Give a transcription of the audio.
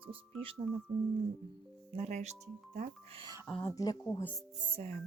Успішна нарешті, так? А для когось це.